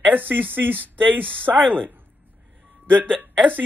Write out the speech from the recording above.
SEC stays silent. The